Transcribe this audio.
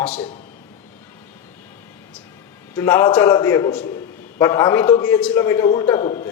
আসে, একটু নাড়াচাড়া দিয়ে বসলে। বাট আমি তো গিয়েছিলাম এটা উল্টা করতে।